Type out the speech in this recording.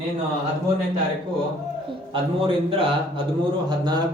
ಇನ್ನು 13ನೇ ತಾರೀಕು, 13ರಿಂದ 13, 14.